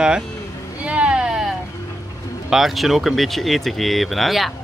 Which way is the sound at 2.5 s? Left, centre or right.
Centre.